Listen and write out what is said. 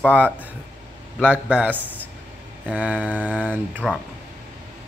Spot, black bass, and drum.